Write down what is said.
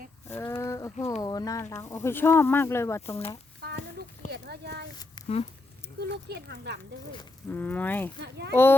เออโอ้โหน่ารักโอ้โหชอบมากเลยว่ะตรงนี้ ปลาแล้วลูกเขียดว่ายาย หืม คือลูกเขียดหางดำด้วย ไม่ นะยาย โอ้